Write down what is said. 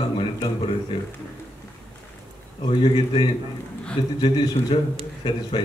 भन्ने डङ परेको थियो। अब यो गीत चाहिँ जति जति सुन्छ सेटिस्फाई।